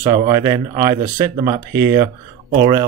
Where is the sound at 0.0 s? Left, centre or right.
Centre.